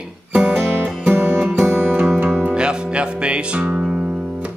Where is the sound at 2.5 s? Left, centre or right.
Centre.